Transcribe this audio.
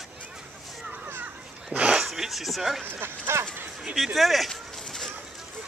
Nice to meet you, sir. You did it!